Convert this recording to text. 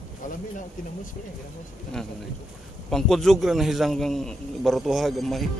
Kalami na kinamos pa rin, kinamos. Pangkudsog ra na hisang kang barutuha gamay.